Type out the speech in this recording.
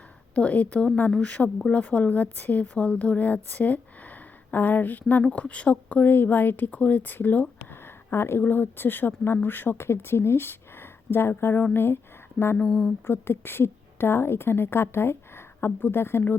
তো এই তো নানুর সবগুলা ফল গাছে ফল ধরে আছে। আর নানু খুব শখ করে এই বাড়িটি করেছিল। আর এগুলো হচ্ছে সব নানুর শখের জিনিস, যার কারণে নানু প্রত্যেক শীতটা এখানে কাটায়। আব্বু দেখেন।